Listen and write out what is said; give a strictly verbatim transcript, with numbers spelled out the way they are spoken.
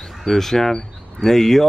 Dus ja, nee,